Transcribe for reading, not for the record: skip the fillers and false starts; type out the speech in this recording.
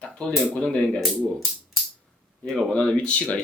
딱 돌리면 고정되는 게 아니고 얘가 원하는 위치가.